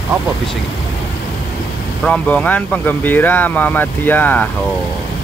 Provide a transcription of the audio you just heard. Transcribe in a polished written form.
Apa bis iki? Rombongan penggembira Muhammadiyah. Oh.